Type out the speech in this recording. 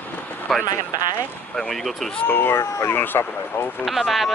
What am I going to buy? Like when you go to the store, are you going to shop at like Whole Foods? I'm going to buy a